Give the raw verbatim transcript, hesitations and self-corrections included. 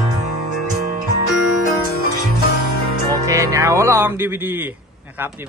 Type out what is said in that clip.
โอเคเดี๋ยวลอง ดี วี ดี นะครับ